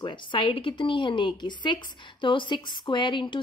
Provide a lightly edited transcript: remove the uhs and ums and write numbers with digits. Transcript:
Square. Side कितनी है ने की? 6, तो 6 स्क्वायर इंटू।